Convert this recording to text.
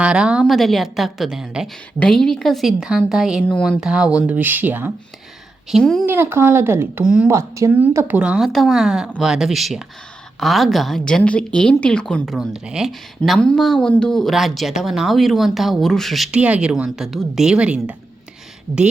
ಆರಾಮದಲ್ಲಿ ಅರ್ಥ ಆಗ್ತದೆ ಅಂದರೆ, ದೈವಿಕ ಸಿದ್ಧಾಂತ ಎನ್ನುವಂತಹ ಒಂದು ವಿಷಯ ಹಿಂದಿನ ಕಾಲದಲ್ಲಿ ತುಂಬ ಅತ್ಯಂತ ಪುರಾತನವಾದ ವಿಷಯ. ಆಗ ಜನರು ಏನು ತಿಳ್ಕೊಂಡ್ರು ಅಂದರೆ, ನಮ್ಮ ಒಂದು ರಾಜ್ಯ ಅಥವಾ ನಾವು ಇರುವಂತಹ ಊರು ಸೃಷ್ಟಿಯಾಗಿರುವಂಥದ್ದು ದೇವರಿಂದ.